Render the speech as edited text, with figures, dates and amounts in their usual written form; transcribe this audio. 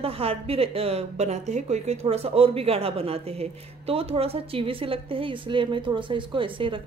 Hard भी बनाते हैं, कोई कोई थोड़ा सा और भी गाढ़ा बनाते हैं, तो वो थोड़ा सा चीवी से लगते हैं, इसलिए मैं थोड़ा सा इसको ऐसे ही रख।